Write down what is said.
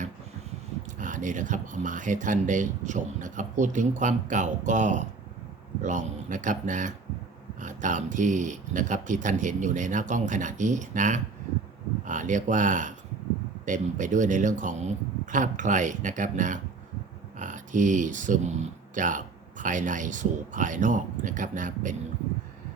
นี่แหละครับเอามาให้ท่านได้ชมนะครับ พูดถึงความเก่าก็ ลองนะครับนะ ตามที่นะครับที่ท่านเห็นอยู่ในหน้ากล้องขณะนี้นะ เรียกว่า เต็มไปด้วยในเรื่องของคราบไคลนะครับนะ ที่ซึมจากภายในสู่ภายนอกนะครับนะเป็น